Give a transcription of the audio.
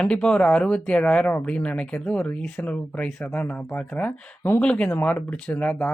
கண்டிப்பாக ஒரு 67,000 அப்படின்னு நினைக்கிறது ஒரு ரீசனபிள் ப்ரைஸாக தான் நான் பார்க்குறேன். உங்களுக்கு இந்த மாடு பிடிச்சிருந்தா.